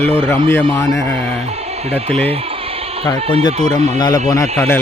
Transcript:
நல்ல ஒரு ரம்மியமான இடத்திலே கொஞ்ச தூரம் அங்கால போனால் கடல்.